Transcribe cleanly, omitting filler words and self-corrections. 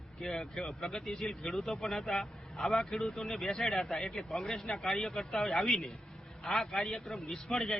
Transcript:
કે પ્રગતિશીલ ખેડૂતો પણ હતા. આવા ખેડૂતોને બેસાડ્યા હતા, એટલે કોંગ્રેસના કાર્યકર્તાઓ આવીને આ કાર્યક્રમ નિષ્ફળ જાય.